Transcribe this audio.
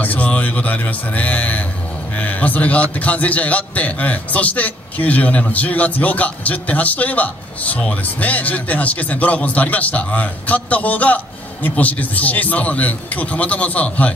そういうことありましたね。まあそれがあって完全試合があって、そして94年の10月8日、10.8といえばそうですね、 10.8決戦ドラゴンズとありました。勝った方が日本シリーズ進出と。なんかね、今日たまたまさ、